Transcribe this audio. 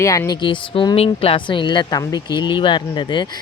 அன்றைக்கி ஸ்விம்மிங் கிளாஸும் இல்லை, தம்பிக்கு லீவாக இருந்தது.